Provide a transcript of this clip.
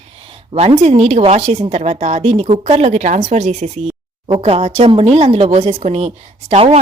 once ఇది నీట్గా wash చేసిన తర్వాత దీన్ని కుక్కర్లోకి ట్రాన్స్ఫర్ చేసేసి ఒక చెంబు నీళ్ళు అందులో పోసేసుకొని స్టవ్